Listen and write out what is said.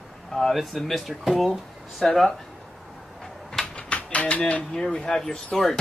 This is the MrCool setup. And then here we have your storage.